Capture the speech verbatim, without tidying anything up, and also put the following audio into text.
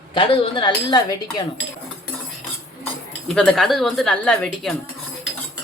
கடுகு வந்து நல்லா வெடிக்கணும். இப்போ இந்த கடுகு வந்து நல்லா வெடிக்கணும்.